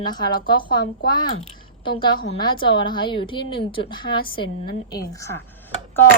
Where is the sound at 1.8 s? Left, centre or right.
Centre.